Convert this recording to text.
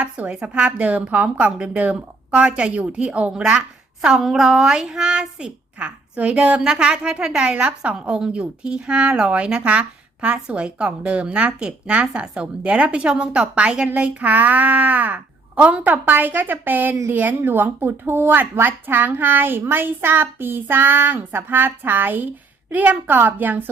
สวยสภาพเดิมพร้อมกล่องเดิมๆ ก็จะอยู่ที่องค์ละ 250 ค่ะ สวยเดิมนะคะ ถ้าท่านใดรับ 2 องค์อยู่ที่ 500 นะคะ พระสวยกล่องเดิมน่าเก็บน่าสะสม เดี๋ยวเราไปชมองค์ต่อไปกันเลยค่ะ องค์ต่อไปก็จะเป็นเหรียญหลวงปู่ทวด วัดช้างให้ไม่ทราบปีสร้าง สภาพใช้ เลี่ยมกรอบอย่าง